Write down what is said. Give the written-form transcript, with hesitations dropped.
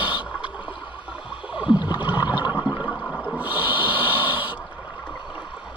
(no speech)